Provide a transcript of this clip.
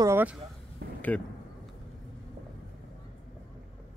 Oder was? Okay.